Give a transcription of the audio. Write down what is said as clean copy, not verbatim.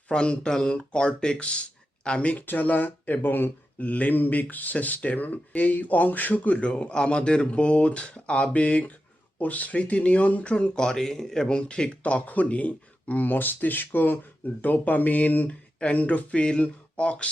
Frontal cortex, amygdala এবং লিম্বিক system. এই অংশগুলো আমাদের বোধ, আবেগ ও স্মৃতি নিয়ন্ত্রণ করে এবং ঠিক তখনই মস্তিষ্ক ডোপামিন, এন্ডোরফিন,